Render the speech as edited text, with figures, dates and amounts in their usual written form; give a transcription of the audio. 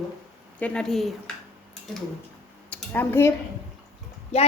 7 นาที ทำคลิป